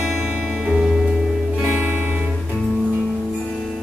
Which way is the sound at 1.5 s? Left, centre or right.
Right.